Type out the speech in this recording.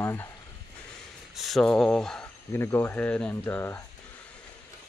So I'm gonna go ahead and